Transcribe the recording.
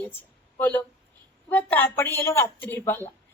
হলো। এবার তারপরে এলো রাত্রির পালা।